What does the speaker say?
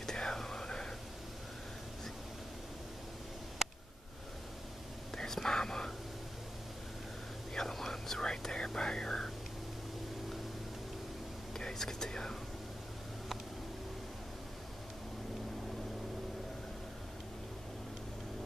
There's Mama. The other one's right there by her. You guys can see.